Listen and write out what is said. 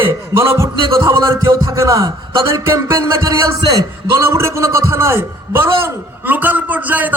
গণভোট নিয়ে কথা বলার কেউ থাকে না। তাদের ক্যাম্পেইন ম্যাটেরিয়ালসে গণভোটের কোনো কথা নাই, বরং লোকাল পর্যায়ে।